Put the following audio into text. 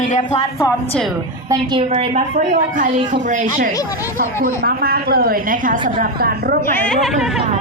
Media platform too. Thank you very much for your kindly cooperation. ขอบคุณมาก ๆ เลยนะคะสำหรับการร่วมไม้ร่วมมือกัน.